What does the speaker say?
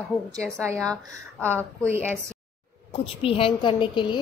Hook जैसा या कोई ऐसी कुछ भी हैंग करने के लिए।